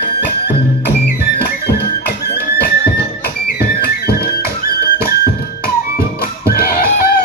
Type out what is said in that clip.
(no speech)